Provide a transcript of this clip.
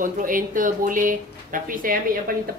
Control enter boleh. Tapi saya ambil yang paling tepat.